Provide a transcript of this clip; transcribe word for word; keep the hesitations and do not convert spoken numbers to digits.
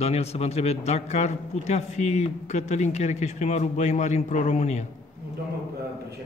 Daniel să vă întrebe dacă ar putea fi Cătălin Cherecheș primarul Băii Mari în Pro-România. Nu, domnul președinte.